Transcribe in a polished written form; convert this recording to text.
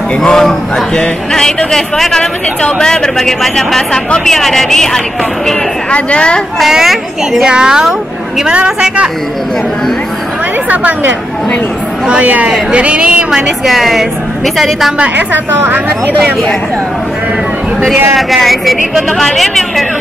Takengon, Aceh. Nah itu guys, pokoknya kalian mesti coba berbagai macam rasa kopi yang ada di Ali Kopi. Ada teh hijau. Gimana rasanya, Kak? Manis apa enggak? Manis. Oh ya, jadi ini manis guys. Bisa ditambah es atau anget gitu ya, Mbak? Nah, itu dia guys. Jadi untuk kalian yang